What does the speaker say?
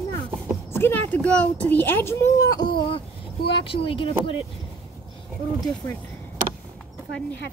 Now, it's gonna have to go to the edge more, or we're actually gonna put it a little different. If I didn't have